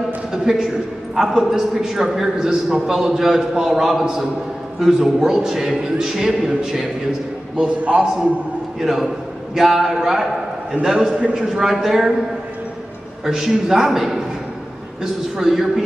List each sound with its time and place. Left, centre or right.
0.3 s a man's voice: centre
7.5 s a man's voice: right
8.7 s a man's voice: centre
13.2 s a man's voice: centre
15.3 s a man's voice: centre